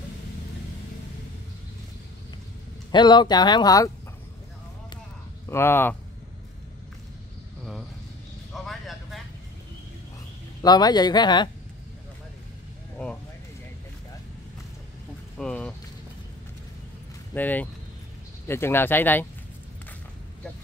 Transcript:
Hello, chào hai ông thợ. Lôi máy về khác hả? Ừ. Đây đi. Giờ chừng nào xây đây?